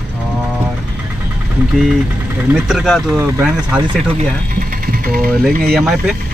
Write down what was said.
और क्योंकि एक मित्र का तो बहन का शादी सेट हो गया है तो लेंगे EMI पे।